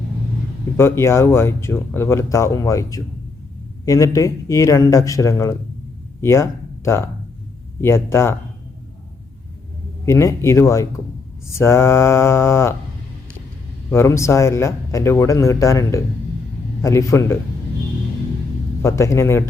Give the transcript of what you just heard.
ഇപ്പോൾ യാ വായിച്ചു, അതുപോലെ താവും വായിച്ചു. എന്നിട്ട് ഈ രണ്ടക്ഷരങ്ങൾ യ ത യത, പിന്നെ ഇത് വായിക്കും സാ. വെറും സാ അല്ല, അതിന്റെ കൂടെ നീട്ടാനുണ്ട്, അലിഫുണ്ട്, ഫത്തഹിനെ നീട്ടാൻ.